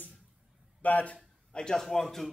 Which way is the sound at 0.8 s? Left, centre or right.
Left.